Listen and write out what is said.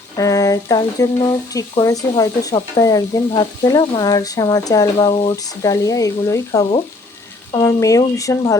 তার জন্য ঠিক করেছি হয়তো সপ্তাহে একদিন ভাত খেলাম আর শ্যামা চাল বা ওটস, ডালিয়া এগুলোই খাবো। আমার মেয়েও ভীষণ ভালো।